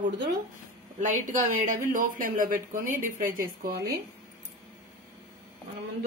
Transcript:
Light గా వేడవి లో flame లో పెట్టుకొని డీప్ ఫ్రై చేసుకోవాలి. మనం ముందు.